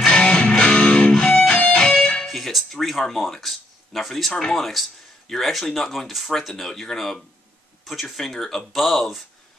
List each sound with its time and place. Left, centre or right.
0.0 s music: centre
0.8 s music: left
1.1 s music: centre
2.2 s speech: centre